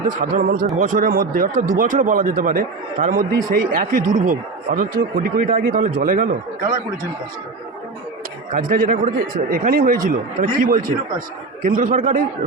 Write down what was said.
সাধারণ মানুষের বছরের মধ্যে, অর্থাৎ 2 বছর বলা যেতে পারে, তার মধ্যেই সেই একই দুর্ভোগ, অথচ কোটি কোটি টাকা কি তাহলে জলে গেল? কারা করেছেন কাজটা? কাজটা যেটা করেছে এখানেই হয়েছিল, তাহলে কি বলছে? কেন্দ্র সরকারই।